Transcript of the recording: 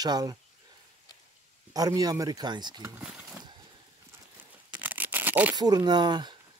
Szal armii amerykańskiej. Otwór na